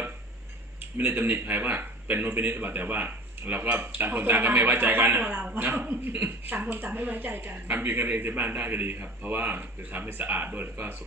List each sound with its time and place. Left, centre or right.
0.9 s a man's voice: right